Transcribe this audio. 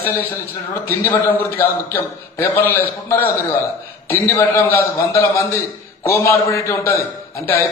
Isolation ఇచ్చినటువంటి తిండి పెట్టడం గురించి కాదు ముఖ్యం. పేపర్లలో వేసుకుంటున్నారు కదా మీరు ఇవాళ. తిండి పెట్టడం కాదు, వందల మంది కోమార్బిడిటీ ఉంటుంది అంటే.